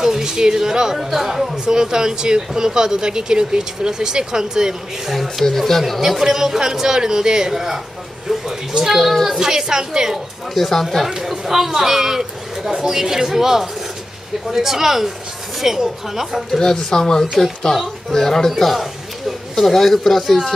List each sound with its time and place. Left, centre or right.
0.0 s speech: centre
1.8 s speech: right
5.4 s speech: centre
5.9 s speech: centre
9.3 s speech: centre
10.5 s speech: centre
11.1 s speech: centre
16.5 s speech: centre
19.5 s speech: centre